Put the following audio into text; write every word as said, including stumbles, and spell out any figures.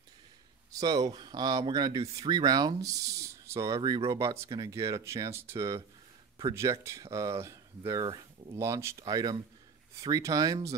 So um, we're gonna do three rounds. So every robot's gonna get a chance to project uh, their launched item three times.